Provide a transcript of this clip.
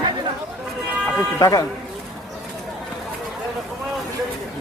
আপু, টাকা।